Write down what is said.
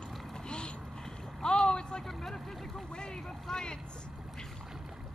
Oh, it's like a metaphysical wave of science.